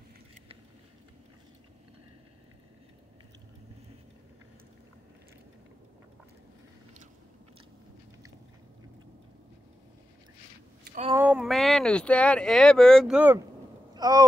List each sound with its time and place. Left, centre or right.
11.1 s speech: centre
13.9 s speech: centre